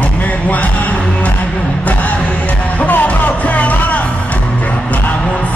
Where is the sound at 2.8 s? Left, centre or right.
Left.